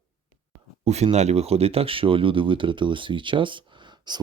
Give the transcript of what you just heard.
У фіналі виходить так, що люди витратили свій час,